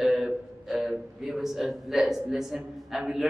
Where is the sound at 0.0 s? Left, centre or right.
Centre.